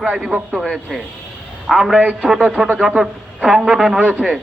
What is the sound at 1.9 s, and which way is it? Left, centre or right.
A man's voice, centre.